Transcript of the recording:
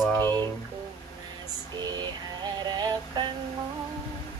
Wow. Ku masih harapanmu.